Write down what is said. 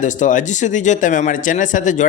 દોસ્તો, હજુ સુધી જો તમે અમારી ચેનલ સાથે જોડાયા